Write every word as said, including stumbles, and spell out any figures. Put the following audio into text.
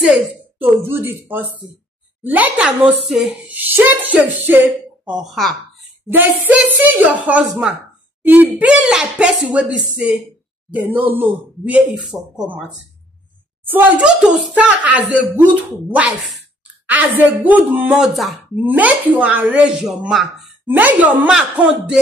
Message to Judith Austin. Let her know say shame, shame, shame on her. They say see your husband, e be like person wey be say they no know where e for come out. For you to stand as a good wife, as a good mother, make you arrange your man, make your man come dey.